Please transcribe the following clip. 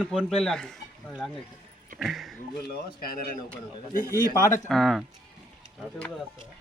Phone pay అది long అయితే. గూగుల్లో స్కానర్ అని ఓపెన్ ఉంటుంది. ఈ పాట. ఆ.